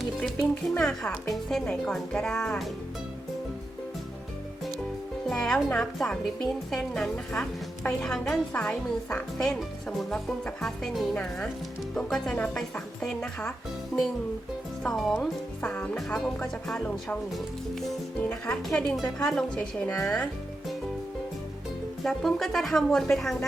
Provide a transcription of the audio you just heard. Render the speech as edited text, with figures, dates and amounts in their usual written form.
หยิบริบบิ้นขึ้นมาค่ะ เป็นเส้นไหนก่อนก็ได้ แล้วนับจากริบบิ้นเส้นนั้นนะคะ ไปทางด้านซ้ายมือ3เส้น สมมุติว่าปุ้มจะพาดเส้นนี้นะ ปุ้มก็จะนับไป3เส้นนะคะ 1 2 3 นะคะ ปุ้มก็จะพาดลงช่องนี้ นี่นะคะ แค่ดึงไปพาดลงเฉยๆนะ แล้วปุ้มก็จะทำวนไปทางด้าน